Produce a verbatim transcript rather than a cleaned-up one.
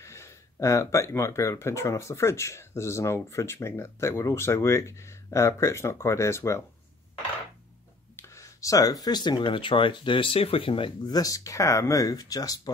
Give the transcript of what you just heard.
Uh, but you might be able to pinch one off the fridge. This is an old fridge magnet. That would also work, uh, perhaps not quite as well. So first thing we're going to try to do is see if we can make this car move just by